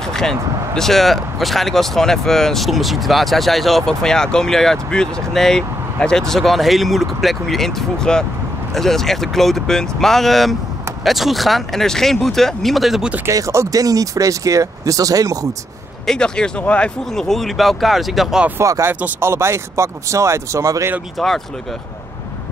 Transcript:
Agent. Dus waarschijnlijk was het gewoon even een stomme situatie. Hij zei zelf ook van ja, komen jullie uit de buurt? We zeggen nee. Hij zei het is ook wel een hele moeilijke plek om hier in te voegen. Hij zei dat is echt een klote punt. Maar het is goed gegaan en er is geen boete. Niemand heeft een boete gekregen, ook Danny niet voor deze keer. Dus dat is helemaal goed. Ik dacht eerst nog, hij vroeg ook nog, horen jullie bij elkaar? Dus ik dacht, oh fuck, hij heeft ons allebei gepakt op snelheid of zo. Maar we reden ook niet te hard, gelukkig.